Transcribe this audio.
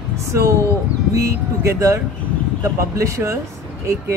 So we together, the publishers, A.K.